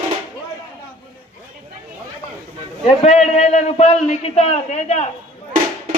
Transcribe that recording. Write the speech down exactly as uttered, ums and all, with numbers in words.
డెబ్బై ఏడు వేల రూపాయలు నిఖిత తేజ.